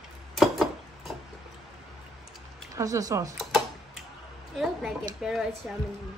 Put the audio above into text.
How's the sauce? I don't like it, pero it's yummy.